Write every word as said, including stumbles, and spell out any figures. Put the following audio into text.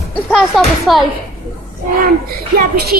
It's past half past five. Um, yeah, but she.